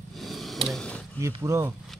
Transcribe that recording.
ये पूरा।